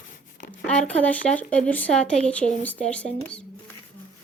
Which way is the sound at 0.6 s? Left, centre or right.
Centre.